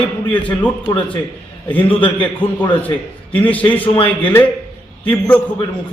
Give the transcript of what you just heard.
পুড়িয়েছে, লুট করেছে, হিন্দুদেরকে খুন করেছে, তিনি সেই সময় গেলে তীব্র ক্ষোভের মুখে।